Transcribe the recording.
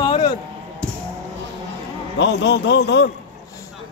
Harun. Dal dal dal dal.